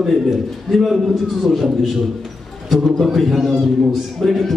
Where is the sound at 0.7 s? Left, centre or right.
Centre.